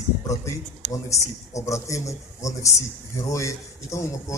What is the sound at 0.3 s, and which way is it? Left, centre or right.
Speech, left.